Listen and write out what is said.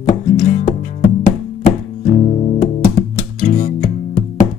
(no speech)